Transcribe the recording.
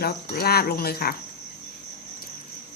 แล้วราดลงเลยค่ะ